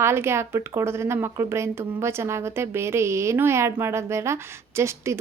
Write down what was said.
ಹಾಲಿಗೆ ಹಾಕ್ಬಿಟ್ಟು ಕೊಡೋದ್ರಿಂದ ಮಕ್ಳ ಬ್ರೈನ್ ತುಂಬ ಚೆನ್ನಾಗುತ್ತೆ. ಬೇರೆ ಏನೂ ಆ್ಯಡ್ ಮಾಡೋದು ಬೇಡ, ಜಸ್ಟ್ ಇದು.